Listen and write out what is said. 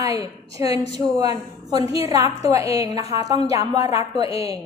เชิญชวนคนที่รักตัวเองนะคะ ต้องย้ำว่ารักตัวเอง